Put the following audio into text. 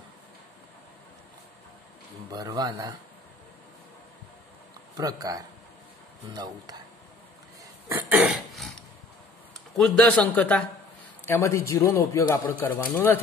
ભરવાના પ્રકાર 9 થાય. કુલ 10 અંક હતા, એમાંથી 0નો ઉપયોગ આપણે કરવાનો નથી.